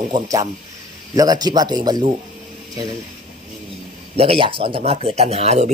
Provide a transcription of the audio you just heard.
ความจำ แล้วก็คิดว่าตัวเองบรรลุแค่นั้น แล้วก็อยากสอนธรรมะเกิดตัณหาโดย